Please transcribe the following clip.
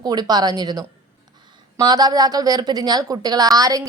കൂടി പറഞ്ഞിരുന്നു. മാതാപിതാക്കൾ വേർപിരിഞ്ഞാൽ കുട്ടികൾ ആരെങ്കിലും.